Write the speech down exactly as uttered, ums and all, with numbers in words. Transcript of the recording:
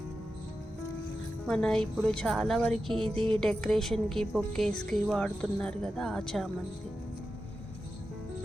మన ఇప్పుడు చాలా వరకు ఇది డెకరేషన్కి, బొకేస్కి వాడుతున్నారు కదా ఆ చామంతి.